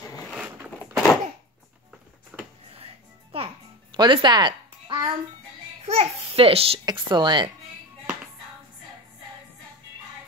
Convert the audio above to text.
What is that? Fish. Fish. Excellent.